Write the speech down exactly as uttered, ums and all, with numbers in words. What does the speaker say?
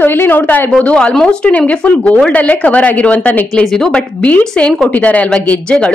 So ಇಲ್ಲಿ ನೋಡ್ತಾ ಇರ್ಬೋದು, ಆಲ್ಮೋಸ್ಟ್ ನಿಮ್ಗೆ ಫುಲ್ ಗೋಲ್ಡ್ ಅಲ್ಲೇ ಕವರ್ ಆಗಿರುವಂತ ನೆಕ್ಲೇಸ್ ಇದು. ಬಟ್ ಬೀಡ್ಸ್ ಏನ್ ಕೊಟ್ಟಿದ್ದಾರೆ ಅಲ್ವಾ, ಗೆಜ್ಜೆಗಳು.